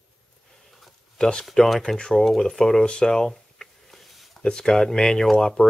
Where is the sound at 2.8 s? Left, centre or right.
Left.